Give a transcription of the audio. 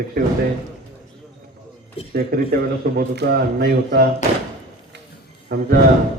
होते, शेखरी त्यावेळेला सोबत होता, अण्णाही होता आमचा.